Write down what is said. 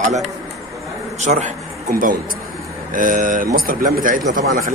على شرح compound. ال master plan بتاعتنا طبعا.